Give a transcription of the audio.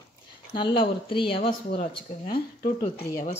நல்லா ஒரு 3 ஹவர்ஸ் ஊற வச்சுக்கோங்க. 2 to 3 hours.